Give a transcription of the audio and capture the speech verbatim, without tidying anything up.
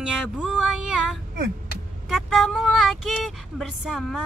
Buaya. Ketemu lagi bersama.